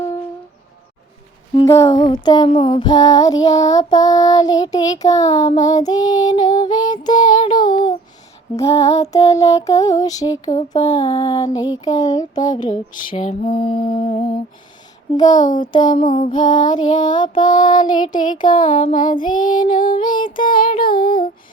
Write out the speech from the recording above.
గౌతము భార్య పాలిటి కామధేను వితడు, గాతల కౌశికు పాలి కల్పవృక్షము. గౌతము భార్య పాలిటి కామధేను వితడు.